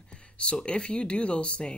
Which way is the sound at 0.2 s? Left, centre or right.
Left.